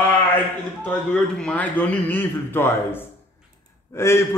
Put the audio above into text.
Ai, Felipe Toys, doeu demais, doeu em mim, Felipe Toys. Ei, por